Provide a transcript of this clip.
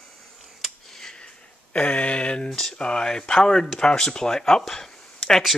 And I powered the power supply up. Actually,